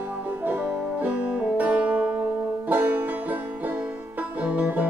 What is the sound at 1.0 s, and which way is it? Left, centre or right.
Music, centre.